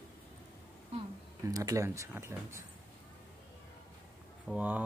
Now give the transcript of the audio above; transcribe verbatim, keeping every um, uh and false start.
అట్లే ఉంచు, అట్లే ఉంచు. వా.